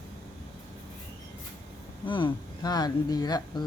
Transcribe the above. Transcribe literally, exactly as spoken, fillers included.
อืมท่าดีละเออ